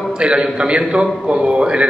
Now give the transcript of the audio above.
El ayuntamiento como el